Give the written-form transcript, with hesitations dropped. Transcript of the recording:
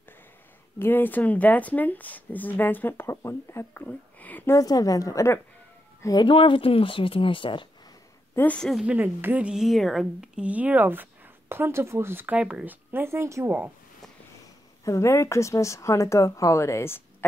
Give me some advancements. This is advancement part 1, actually. No, it's not advancement. Whatever. I ignore everything I said. This has been a good year, a year of plentiful subscribers, and I thank you all. Have a Merry Christmas, Hanukkah, holidays.